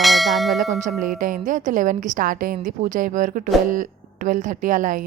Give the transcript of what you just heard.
దానివల్ల కొంచెం లేట్ అయింది. అయితే 11కి స్టార్ట్ అయింది. పూజ అయిపోయే వరకు 12, 12:30 అలా అయింది.